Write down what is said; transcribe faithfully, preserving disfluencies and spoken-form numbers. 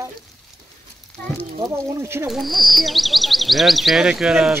Baba onun içine konmaz ki ya. Ver çeyrek ver abi.